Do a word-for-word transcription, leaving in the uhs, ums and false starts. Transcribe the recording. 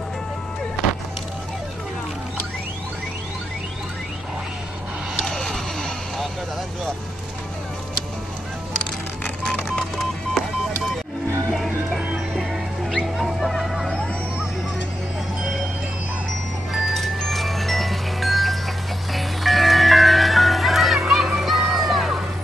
好，快打弹珠。